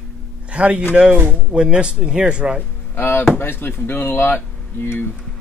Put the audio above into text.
How do you know when this in here is right? Basically, from doing a lot, you